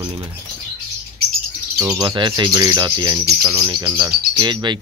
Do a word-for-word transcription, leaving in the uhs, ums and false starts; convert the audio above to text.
में। तो बस ऐसे ही ब्रीड आती है इनकी कॉलोनी के अंदर। केज भाई।